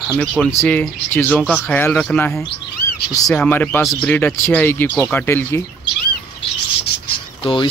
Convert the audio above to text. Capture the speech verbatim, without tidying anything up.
हमें कौन से चीज़ों का ख्याल रखना है, उससे हमारे पास ब्रीड अच्छी आएगी कोकाटेल की। तो।